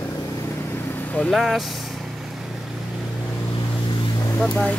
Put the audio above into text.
O last. Bye-bye.